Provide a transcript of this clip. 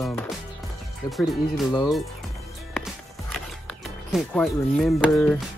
They're pretty easy to load. Can't quite remember.